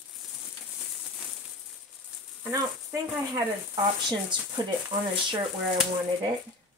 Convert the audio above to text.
I don't think I had an option to put it on a shirt where I wanted it.